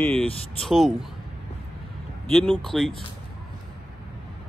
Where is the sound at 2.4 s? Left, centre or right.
Centre.